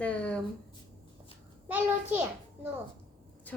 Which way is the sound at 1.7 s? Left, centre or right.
Centre.